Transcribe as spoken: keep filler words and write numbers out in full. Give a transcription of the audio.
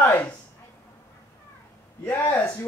Eyes. Yes, you.